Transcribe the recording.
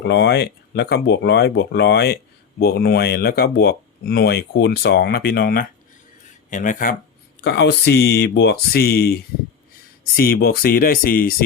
100แล้วก็บวก100บวก100บวกหน่วย แล้วก็บวกหน่วยคูณ2นะพี่น้องนะ เห็นไหมครับ ก็เอา4บวก4 4บวก4ได้4